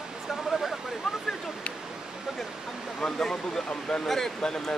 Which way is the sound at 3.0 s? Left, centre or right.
Centre.